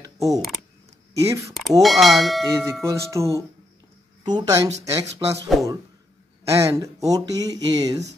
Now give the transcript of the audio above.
O. If OR is equals to 2 times x plus 4 and OT is